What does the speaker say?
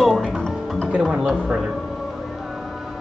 40. You could have went a little further.